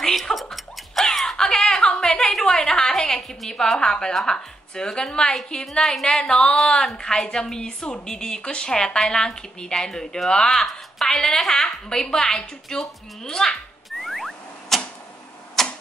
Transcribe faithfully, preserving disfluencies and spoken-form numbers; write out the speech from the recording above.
โอเคคอมเมนต์ให้ด้วยนะคะถ้ายังไงคลิปนี้ปาพาไปแล้วค่ะเจอกันใหม่คลิปหน้าแน่นอนใครจะมีสูตรดีๆก็แชร์ใต้ล่างคลิปนี้ได้เลยเด้อไปแล้วนะคะบ๊ายบายจุ๊บๆ